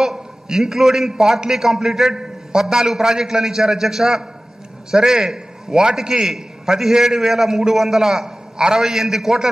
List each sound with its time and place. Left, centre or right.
0.0 s a man's voice: centre